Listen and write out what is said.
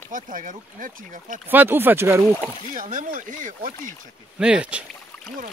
Hvataj ga ruku, nečim ga hvataj. Ufać ga ruku. Nije, ali nemoj, otiće ti. Neće. Moram.